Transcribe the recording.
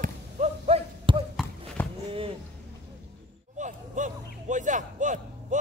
Vamos, vem, vai. Vamos, vamos, pois é, bora.